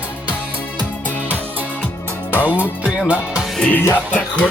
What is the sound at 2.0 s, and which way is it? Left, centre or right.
Music, left.